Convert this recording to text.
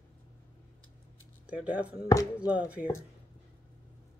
There definitely was love here.